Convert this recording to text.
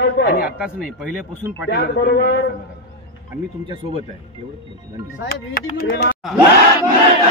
आणि आताच नाही, पहिल्यापासून पाठिंबा देतो मराठा समाजाला आणि मी तुमच्या सोबत आहे, एवढंच बोलतो. धन्यवाद. साहेब, विधिमंडळ.